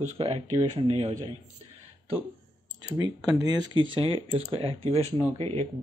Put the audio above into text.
उसको एक्टिवेशन नहीं हो जाए। तो जब भी कंटिन्यूस खींचेंगे उसको एक्टिवेशन होकर एक।